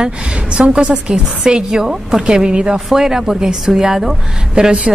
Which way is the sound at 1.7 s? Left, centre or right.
Centre.